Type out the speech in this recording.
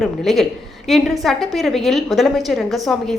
நிலையில் இன்று சட்டப்பேரவையில் முதலமைச்சர் ரங்கசாமியை.